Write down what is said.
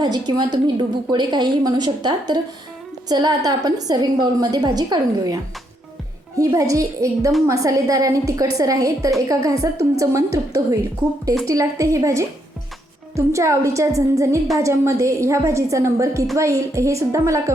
भाजी किंवा तुम्ही डुबूक वडे काहीही म्हणू शकता. तर चला आता आपण सर्विंग बाउलमध्ये भाजी काढून घेऊया. ही भाजी एकदम मसालेदार आणि तिखटसर आहे, तर एका घासात तुमचं मन तृप्त होईल. खूप टेस्टी लागते ही भाजी. तुमच्या आवडीच्या झणझणीत भाज्यांमध्ये ह्या भाजीचा नंबर कितवा येईल हे सुद्धा मला.